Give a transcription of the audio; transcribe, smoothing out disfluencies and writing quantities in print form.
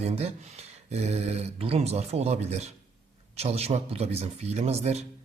Durum zarfı olabilir. Çalışmak burada bizim fiilimizdir.